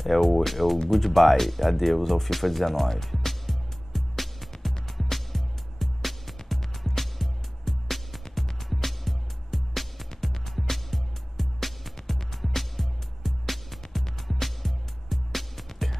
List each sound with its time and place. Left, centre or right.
0.0 s speech: centre
4.8 s music: centre